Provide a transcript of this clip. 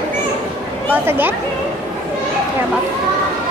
About to get? You're about to.